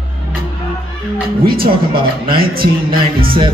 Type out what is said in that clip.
We talking about 1997.